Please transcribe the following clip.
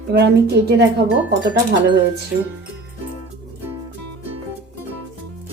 এবার আমি কেটে দেখাবো কতটা ভালো হয়েছে।